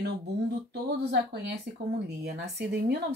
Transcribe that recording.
No mundo, todos a conhecem como Lia, nascida em